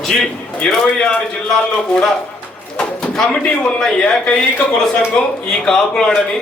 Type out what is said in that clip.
26 జిల్లాల్లో కూడా కమిటీ ఉన్న ఏకైక కుల సంఘం ఈ కాపునాడని.